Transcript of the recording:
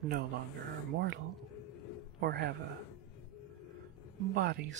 no longer are mortal or have a body.